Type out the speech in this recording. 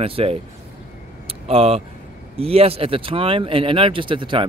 To say. Yes, at the time, and not just at the time.